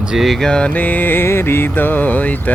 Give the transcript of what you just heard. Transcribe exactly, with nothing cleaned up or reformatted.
যে গানে হৃদয়টা।